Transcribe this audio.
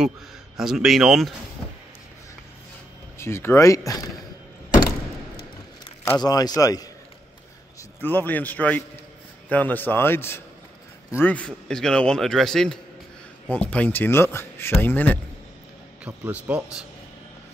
Hasn't been on, which is great. As I say, it's lovely and straight down the sides. Roof is going to want addressing. Wants painting, look, shame innit? Couple of spots.